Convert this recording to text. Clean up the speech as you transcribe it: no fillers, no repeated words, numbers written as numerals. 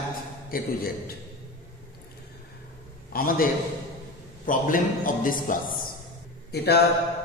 A to Z. আমাদের problem of this class এটা।